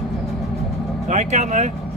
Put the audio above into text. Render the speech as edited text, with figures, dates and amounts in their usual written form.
Hij kan, hè?